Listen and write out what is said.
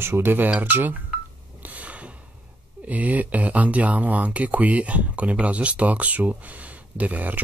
Su The Verge e andiamo anche qui con il browser stock su The Verge.